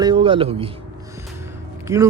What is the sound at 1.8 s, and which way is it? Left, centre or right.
Speech, centre.